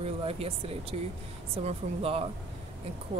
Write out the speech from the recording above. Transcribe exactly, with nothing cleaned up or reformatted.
Real life yesterday too. Someone from Law and Core.